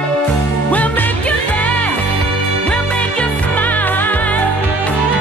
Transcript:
We'll make you laugh, we'll make you smile.